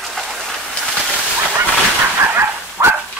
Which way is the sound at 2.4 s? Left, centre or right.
Right.